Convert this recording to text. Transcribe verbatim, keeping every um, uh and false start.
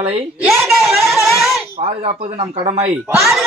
இயற்கை வளங்களை பாதுகாப்பது நம் கடமை.